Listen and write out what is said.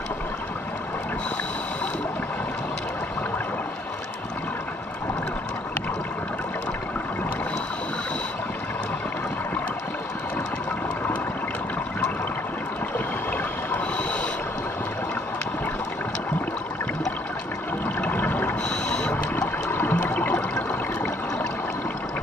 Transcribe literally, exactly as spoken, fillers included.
(no speech)